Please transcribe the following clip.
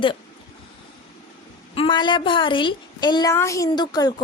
മലബാറിൽ എല്ലാ ഹിന്ദുക്കൾക്കും.